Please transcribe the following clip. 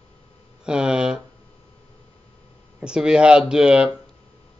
So we had.